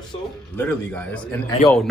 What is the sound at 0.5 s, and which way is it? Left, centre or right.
Speech, centre.